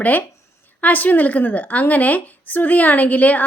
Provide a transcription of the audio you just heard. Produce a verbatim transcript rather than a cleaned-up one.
നമ്മുടെ അശ്വിൻ നിൽക്കുന്നത്. അങ്ങനെ ശ്രുതിയാണെങ്കിൽ.